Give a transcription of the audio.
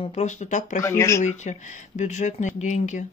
Просто так просиживаете бюджетные деньги.